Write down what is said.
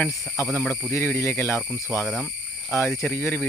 Friends, അപ്പോൾ നമ്മുടെ പുതിയൊരു വീഡിയോയിലേക്ക് എല്ലാവർക്കും സ്വാഗതം. ഇത് ചെറിയൊരു